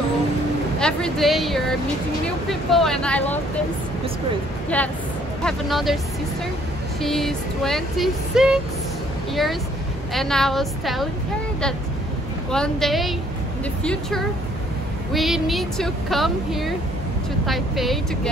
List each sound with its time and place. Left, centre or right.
0.7 s speech: centre
4.7 s speech: centre
7.0 s speech: centre
12.4 s speech: centre
15.1 s speech: centre